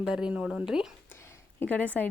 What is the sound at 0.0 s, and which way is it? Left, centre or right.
Speech, centre.